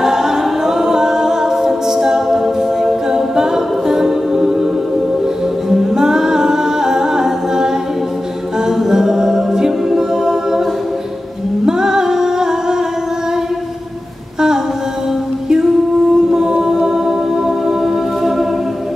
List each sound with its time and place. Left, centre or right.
0.0 s a capella: centre
5.9 s humming: centre
8.6 s a capella: centre
11.6 s music: centre
16.3 s music: right